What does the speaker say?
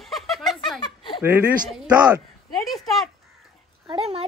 Ready start. Ready start. அடே.